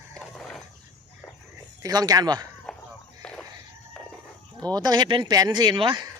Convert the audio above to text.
ที่ของจานบ่ โอ้ ต้องเฮ็ดเป็นแปนสิเห็นบ่